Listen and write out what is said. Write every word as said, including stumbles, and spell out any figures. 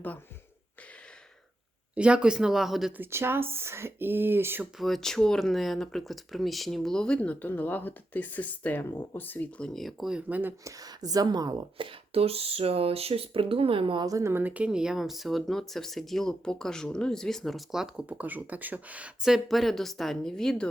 Якось налагодити час, і щоб чорне, наприклад, в приміщенні було видно, то налагодити систему освітлення, якої в мене замало. Тож, щось придумаємо, але на манекені я вам все одно це все діло покажу. Ну і, звісно, розкладку покажу. Так що це передостаннє відео.